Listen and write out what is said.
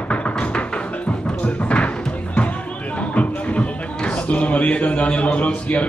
Stół numer 1 Daniel Wawrowski,